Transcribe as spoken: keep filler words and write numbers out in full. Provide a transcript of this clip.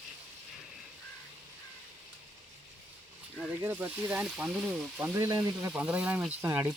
నా దగ్గర ప్రతి దాని పందులు పందులు ఇలా తింటున్నాయి, పందులు ఇలా పెంచుతున్నాయి అడిగి.